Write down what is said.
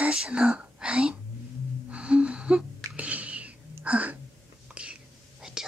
Professional, right? Mm-hmm. Huh. Would you